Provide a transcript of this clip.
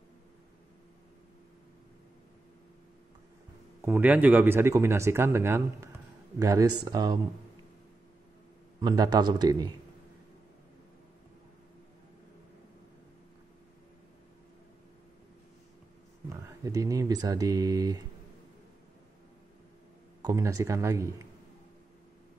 Kemudian juga bisa dikombinasikan dengan garis mendatar seperti ini. Nah, jadi ini bisa dikombinasikan lagi.